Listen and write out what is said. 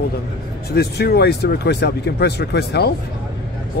Them. So there's two ways to request help. You can press request help,